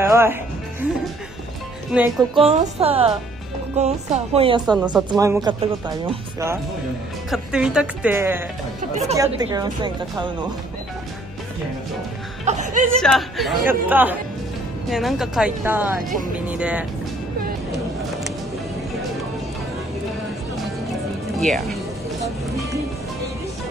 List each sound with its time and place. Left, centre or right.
0.0 s music: centre
2.0 s speech: centre
12.4 s speech: centre
13.0 s speech: centre